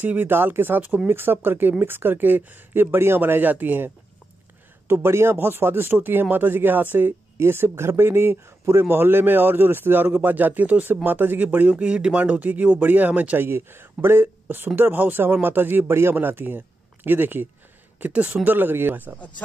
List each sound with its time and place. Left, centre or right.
0.0 s speech: right
4.8 s speech: right
7.3 s speech: right
13.5 s speech: right
18.0 s speech: right